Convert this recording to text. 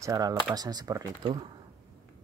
Cara lepasnya seperti itu.